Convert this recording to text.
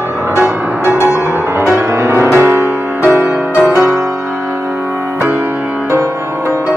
(no speech)